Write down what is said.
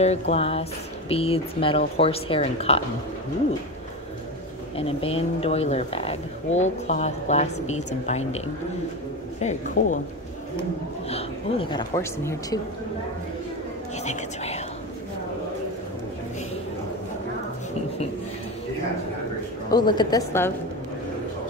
Glass, beads, metal, horsehair, and cotton. Ooh. And a bandolier bag. Wool, cloth, glass beads, and binding. Very cool. Oh, they got a horse in here too. You think it's real? Oh, look at this, love.